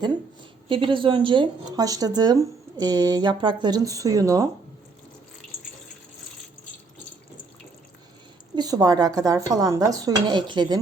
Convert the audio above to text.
Ve biraz önce haşladığım yaprakların suyunu bir su bardağı kadar falan da suyunu ekledim.